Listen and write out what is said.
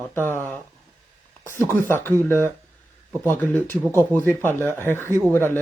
တၢ်သူၣ်ခုသးခုလၢ ပပှၤကလုာ်ထံဖိကီၢ်ဖိသ့ၣ်တဖၣ်လၢအဟဲဃ့အိၣ်ဝဲဒၣ်လၢ